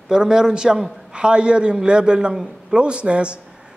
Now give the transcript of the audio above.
Pero meron siyang higher yung level ng closeness.